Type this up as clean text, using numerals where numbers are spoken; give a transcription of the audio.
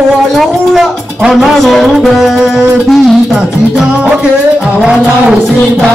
Àyànwúrà. Ọlọ́run ń bẹ bí tàtijọ́. Okay. Àwa la ò sí bá.